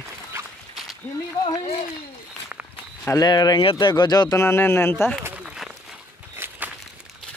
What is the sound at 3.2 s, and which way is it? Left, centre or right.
Speech, left.